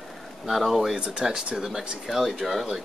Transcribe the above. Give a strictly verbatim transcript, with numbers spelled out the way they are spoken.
Not always attached to the Mexicali jar like